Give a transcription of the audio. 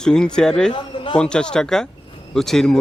Swing চেয়ারে 50 টাকা হচ্ছে এর।